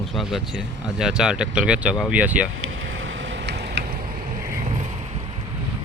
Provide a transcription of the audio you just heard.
સ્વાગત છે. આજે આ ચાર ટ્રેક્ટર વેચવા આવ્યા છે.